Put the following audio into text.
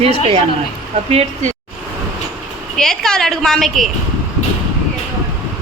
తీసుకోయమ్మా ఆ పీట. ఏది కావాలి అడుగు మామకి.